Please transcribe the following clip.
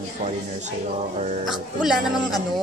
Foreigner sa'yo or Wala namang ano.